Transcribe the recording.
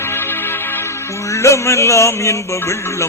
உள்ளமெல்லாம் இன்ப வெள்ளம்.